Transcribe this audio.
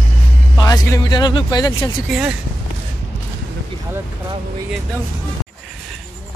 5 kilometre हम लोग पैदल चल चुके हैं। हम लोग की हालत ख़राब हो गई है एकदम।